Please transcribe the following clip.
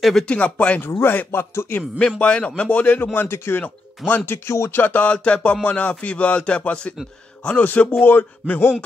Everything I point right back to him. Remember, you know, remember how they do Montague, you know. Montague chat all type of manner of evil, all type of sitting. And I say, boy, me uncle.